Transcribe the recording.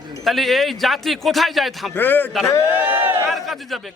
তাহলে এই জাতি কোথায় যায় থামবে? কার কাছে যাবে?